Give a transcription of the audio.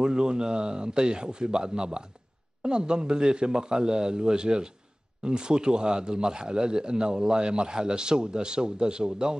نولوا نطيحوا في بعضنا بعض. أنا نظن باللي كما قال الوزير نفوتوا هذه المرحلة، لأن والله مرحلة سوداء سوداء سوداء.